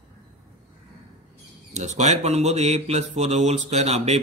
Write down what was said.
இந்த ஸ்கொயர் பண்ணும்போது a plus 4 the whole square அப்படியே.